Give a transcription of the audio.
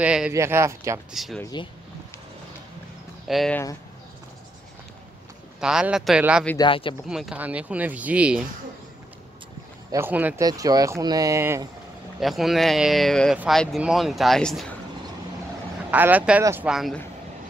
Διαγράφηκε από τη συλλογή. Τα άλλα τρελά βιντεάκια που έχουμε κάνει έχουν βγει. Έχουν τέτοιο, έχουν φάει demonetized. Αλλά τέλος πάντων.